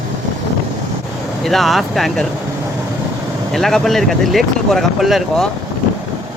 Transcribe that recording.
இதான் of tanker. எல்லா கப்பல்லையும் இருக்காது, லேக்ஸில் போகிற கப்பலில் இருக்கும்.